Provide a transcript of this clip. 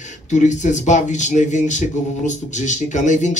Który chce zbawić największego po prostu grzesznika, największego.